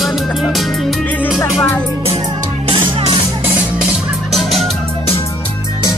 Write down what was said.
Busy ta, bye.